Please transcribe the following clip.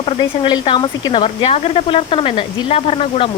പ്രദേശങ്ങളിൽ താമസിക്കുന്നവർ ജാഗ്രത പുലർത്തണമെന്ന് ജില്ലാ ഭരണകൂടം.